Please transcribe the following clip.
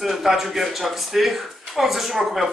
Tadziu Gierczak z tych. On w zeszłym roku miał